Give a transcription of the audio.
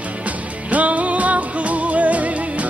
Don't walk away.